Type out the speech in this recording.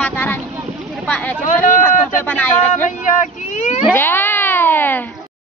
माता रानी कृपा ऐसे सभी भक्तों पे बनाए रखे। मैया की जय।